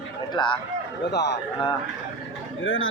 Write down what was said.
ఎట్లా? 24.